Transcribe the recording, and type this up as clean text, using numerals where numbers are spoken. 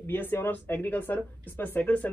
BSc honours agriculture, इसमें second.